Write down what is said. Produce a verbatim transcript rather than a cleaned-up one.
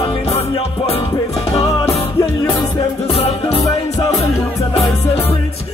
On your pulpit, Lord, you use them to serve the minds of the youth, and I said preach.